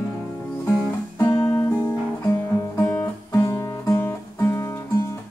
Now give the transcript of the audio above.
(no speech)